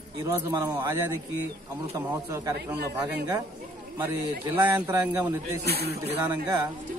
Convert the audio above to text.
ఈ రోజు మనం ఆజాదీకి అమృత మహోత్సవ కార్యక్రమంలో భాగంగా మరి జిల్లా యంత్రాంగం నిర్దేశించిన విధానంగా.